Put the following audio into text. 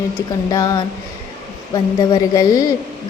நிறுத்திக் கொண்டான். வந்தவர்கள்.